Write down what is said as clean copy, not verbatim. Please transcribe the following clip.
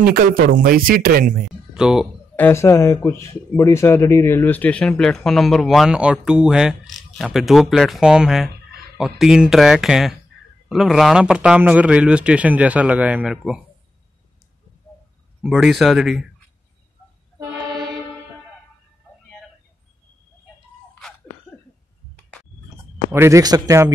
निकल पड़ूंगा इसी ट्रेन में। तो ऐसा है कुछ बड़ी Sadri railway station, platform number 1 और 2 है। यहाँ पे 2 प्लेटफॉर्म हैं और 3 ट्रैक हैं। मतलब राणा प्रताप नगर रेलवे स्टेशन जैसा लगा है मेरे को बड़ी सादड़ी। और ये देख सकते हैं आप।